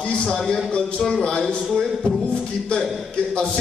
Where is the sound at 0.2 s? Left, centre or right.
Centre.